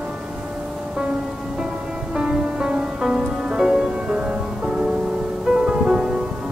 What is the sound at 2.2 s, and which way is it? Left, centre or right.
Music, centre.